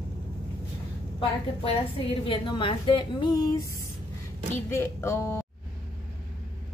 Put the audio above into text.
Para que puedas seguir viendo más de mis videos.